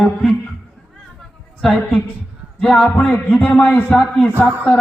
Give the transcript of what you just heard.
मौखिक साहित्यिक, जे आपणे गीदे माई साकी साक्तर।